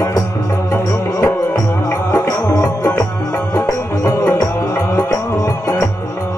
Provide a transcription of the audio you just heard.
प्रणाम। तुमको लाखों प्रणाम। तुमको लाखों प्रणाम।